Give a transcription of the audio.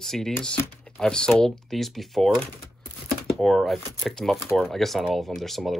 CDs. I've sold these before, or I've picked them up for, I guess not all of them. There's some other